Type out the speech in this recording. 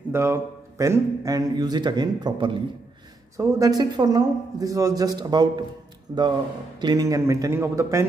the pen and use it again properly. So that's it for now. This was just about the cleaning and maintaining of the pen.